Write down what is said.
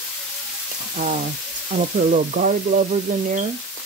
I'm going to put a little garlic lovers in there.